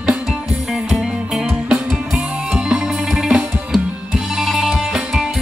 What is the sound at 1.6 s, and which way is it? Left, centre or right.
Music, centre.